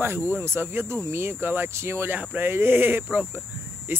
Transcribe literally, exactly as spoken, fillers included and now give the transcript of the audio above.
Rua, irmão, só via dormindo com a latinha, eu olhava pra ele, ei, prof. Esse